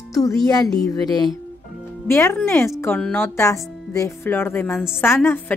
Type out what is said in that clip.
Tu día libre. Viernes con notas de flor de manzana.